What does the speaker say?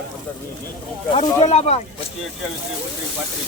15, 20, 20 રૂપિયા. સારું છે લાભાઈ. 25, 28, 30, 32, 35.